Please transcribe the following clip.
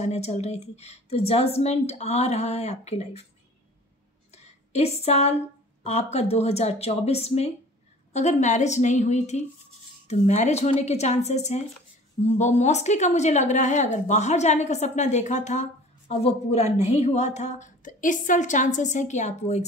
चल रही थी, तो जजमेंट आ रहा है आपकी लाइफ में। इस साल आपका 2024 में अगर मैरिज नहीं हुई थी तो मैरिज होने के चांसेस हैं। वो मोस्टली का मुझे लग रहा है अगर बाहर जाने का सपना देखा था और वो पूरा नहीं हुआ था तो इस साल चांसेस हैं कि आप वो।